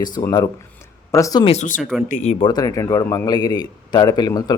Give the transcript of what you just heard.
చేస్తూ ఉన్నారు. ప్రస్తుతం మీరు చూసినటువంటి ఈ బుడత అనేటువంటి వాడు మంగళగిరి తాడేపల్లి మున్సిపల్.